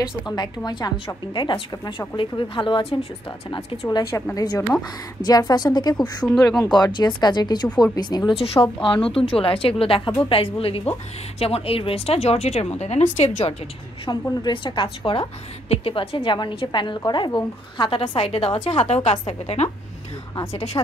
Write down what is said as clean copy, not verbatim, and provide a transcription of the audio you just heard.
Welcome back to my channel Shopping Guide. আজকে আপনারা সকলেই খুবই ভালো আছেন, সুস্থ আছেন। আজকে চলে আসি আপনাদের জন্য জিয়ার ফ্যাশন থেকে খুব সুন্দর এবং গর্জিয়াস কাজের কিছু ফোর পিস নিয়ে। এগুলো হচ্ছে সব নতুন চলে আসছে, এগুলো দেখাবো, প্রাইস বলে দিব। যেমন এই ড্রেসটা জর্জেটের মধ্যে, তাই না? স্টেপ জর্জেট, সম্পূর্ণ ড্রেসটা কাজ করা দেখতে পাচ্ছেন, জামার নিচে প্যানেল করা এবং হাতাটা সাইডে দেওয়া আছে, হাতাও কাজ থাকবে, তাই না? আচ্ছা, এটা।